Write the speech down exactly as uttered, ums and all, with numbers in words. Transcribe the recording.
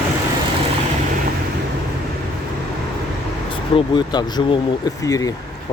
Спробую так в живому ефірі.